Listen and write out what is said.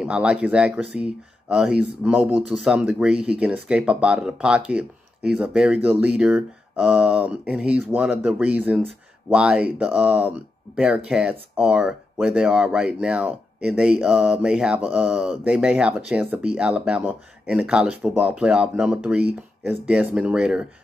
I like his accuracy. He's mobile to some degree. He can escape up out of the pocket. He's a very good leader. And he's one of the reasons why the Bearkats are where they are right now. And they may have a chance to beat Alabama in the college football playoff. Number 3 is Desmond Ridder.